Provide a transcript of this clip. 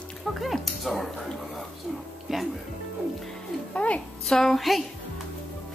Okay. So I'm working on that. So Yeah. All right. So, hey.